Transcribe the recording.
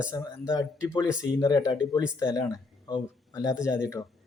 എന്താ അടിപൊളി സീനറി ആട്ടോ, അടിപൊളി സ്ഥലമാണ്. ഓ വല്ലാത്ത ജാതി കേട്ടോ.